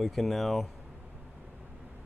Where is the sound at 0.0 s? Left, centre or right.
Centre.